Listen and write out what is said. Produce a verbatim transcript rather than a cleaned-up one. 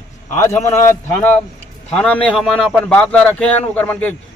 आज हमन ह थाना थाना में हमन अपन बात ला रखे हैं, ओकर मन के।